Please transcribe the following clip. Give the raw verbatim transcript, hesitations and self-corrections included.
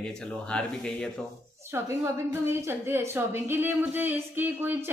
चलो हार भी गई है तो। शॉपिंग वॉपिंग तो मेरी चलती है। शॉपिंग के लिए मुझे इसकी कोई।